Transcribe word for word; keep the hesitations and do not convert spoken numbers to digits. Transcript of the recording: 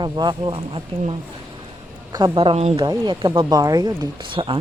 Trabaho ang ating mga kabarangay at kababaryo dito sa.